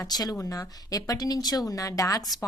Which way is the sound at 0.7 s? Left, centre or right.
Left.